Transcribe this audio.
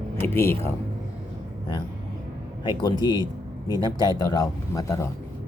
ให้พี่เขา นะ ให้คนที่มีน้ำใจต่อเรามาตลอด